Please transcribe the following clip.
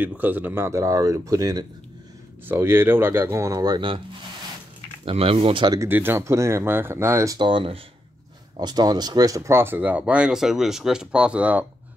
Because of the amount that I already put in it. So yeah, that's what I got going on right now. And man, we're gonna try to get this jump put in, man. 'Cause now I'm starting to scratch the process out. But I ain't gonna say really scratch the process out.